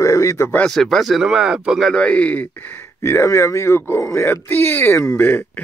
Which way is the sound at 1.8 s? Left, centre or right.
Centre.